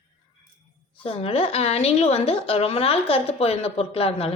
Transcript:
So அதனால் நீங்களும் வந்து ரொம்ப நாள் கருத்து போயிருந்த பொருட்களாக இருந்தாலும்.